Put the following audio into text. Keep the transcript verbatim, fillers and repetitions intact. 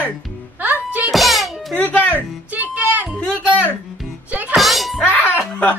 Huh? Chicken! Chicken! Chicken! Chicken! Shake hands! Ah!